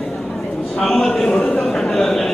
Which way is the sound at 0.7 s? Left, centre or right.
Centre.